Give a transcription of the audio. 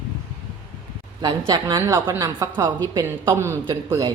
หลังจากนั้นเราก็นำฟักทองที่เป็นต้มจนเปื่อย